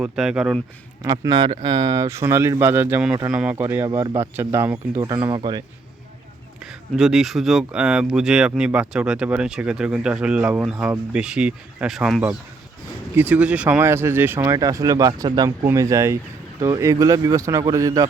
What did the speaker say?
করতে হয়, কারণ আপনার সোনালির বাজার যেমন ওঠানামা করে, আবার বাচ্চার দামও কিন্তু ওঠানামা করে। যদি সুযোগ বুঝে আপনি বাচ্চা উঠাতে পারেন, সেক্ষেত্রে কিন্তু আসলে লাভবান হওয়া বেশি সম্ভব। কিছু কিছু সময় আছে যে সময়টা আসলে বাচ্চার দাম কমে যায়। তো এগুলো বিবেচনা করে যদি।